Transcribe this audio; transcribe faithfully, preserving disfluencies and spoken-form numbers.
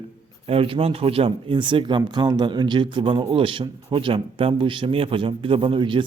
Ercüment Hocam Instagram kanalından öncelikle bana ulaşın. Hocam ben bu işlemi yapacağım. Bir de bana ücretsiz